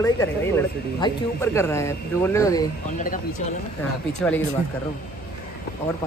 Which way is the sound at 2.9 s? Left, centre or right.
Left.